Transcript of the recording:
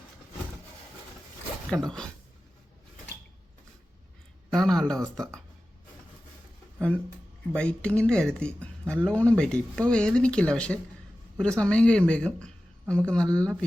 കണ്ടോ, ഇതാണ് ആളുടെ അവസ്ഥ. അവൻ ബൈറ്റിങ്ങിന്റെ കാര്യത്തിൽ നല്ലോണം ബൈറ്റ്. ഇപ്പോൾ വേദനിക്കില്ല, പക്ഷേ ഒരു സമയം കഴിയുമ്പോഴേക്കും നമുക്ക് നല്ല.